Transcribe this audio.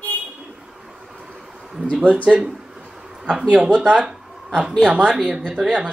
বলছেন আপনি অবতার, আপনি আমার এর ভেতরে আমার।